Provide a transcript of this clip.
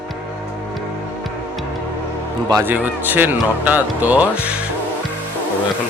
বাজে হচ্ছে 9:10। এখন।